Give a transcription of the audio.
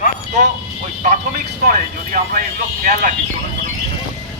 তো ওই প্রাথমিক স্তরে যদি আমরা এগুলো খেয়াল রাখি, ছোট ছোট বিষয়।